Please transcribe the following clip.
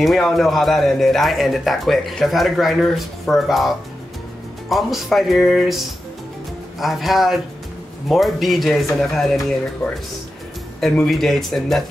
We all know how that ended. I ended that quick. I've had a Grindr for about almost 5 years. I've had more BJs than I've had any intercourse and movie dates and nothing.